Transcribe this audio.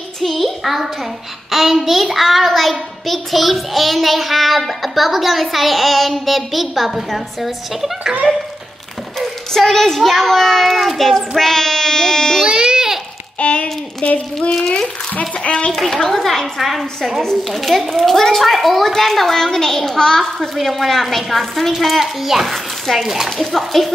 Teeth. I'll try. And these are like big teeth, and they have a bubble gum inside it, and they're big bubble gum. So let's check it out. So there's yellow, there's red, there's blue, and there's blue. That's the only three colors that are inside. I'm so disappointed. We're gonna try all of them, but we're only gonna eat half because we don't want to make our stomach hurt. Yeah. So yeah, if